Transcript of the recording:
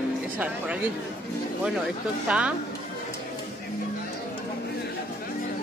Esa es por aquí. Bueno, esto está.